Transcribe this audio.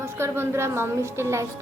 নমস্কার বন্ধুরা, মম মিষ্টির লাইফস্টাইল।